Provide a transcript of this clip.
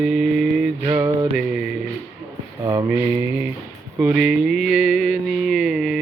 ঝরে আমি কুড়িয়ে নিয়ে।